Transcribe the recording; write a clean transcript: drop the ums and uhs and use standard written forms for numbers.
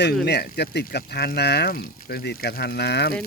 หนึ่งเนี่ยจะติดกับทานน้ำจะติดกับทานน้ำ